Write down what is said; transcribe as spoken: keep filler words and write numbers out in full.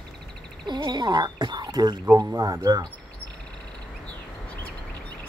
Che sgommata.